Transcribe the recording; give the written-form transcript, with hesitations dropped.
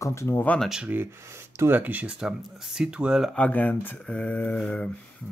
Kontynuowane, czyli tu jakiś jest tam Sitwell, agent.